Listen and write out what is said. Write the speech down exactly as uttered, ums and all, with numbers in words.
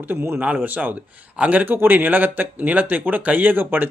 கொடுத்து மூணு நாலு வருஷம் ஆகுது. அங்கே இருக்கக்கூடிய நிலத்தை நிலத்தை கூட கையகப்படுத்தி.